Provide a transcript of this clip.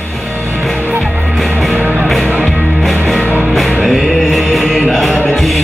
E la benzina.